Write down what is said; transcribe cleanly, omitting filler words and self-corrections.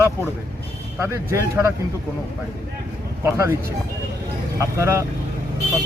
পড়বে তাদের জেল ছাড়া কিন্তু কোনো উপায় নেই, কথা দিচ্ছি। আপনারা।